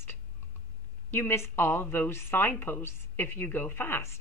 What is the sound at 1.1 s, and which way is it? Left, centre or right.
A woman's voice, left.